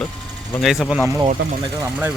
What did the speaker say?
അപ്പം ഗൈസ്, അപ്പോൾ നമ്മൾ ഓട്ടം വന്നേക്കുന്നത് നമ്മളെ.